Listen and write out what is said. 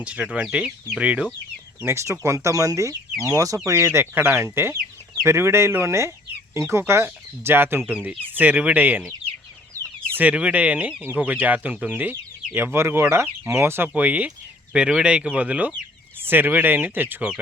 Breed. Next కొంతమంది మోసపోయేది ఎక్కడ అంటే పెరివిడైలోనే ఇంకొక జాతి ఉంటుంది, సెర్విడై అని. సెర్విడై అని ఇంకొక జాతి ఉంటుంది. ఎవ్వరు కూడా మోసపోయి పెరివిడైకి బదులు సెర్విడైని తెచ్చుకోకండి.